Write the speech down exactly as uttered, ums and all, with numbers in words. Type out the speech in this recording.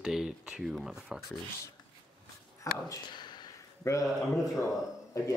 Day two, motherfuckers. Ouch. Bruh, I'm gonna throw up again.